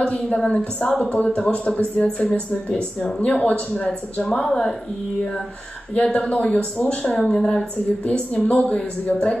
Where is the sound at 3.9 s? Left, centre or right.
Centre.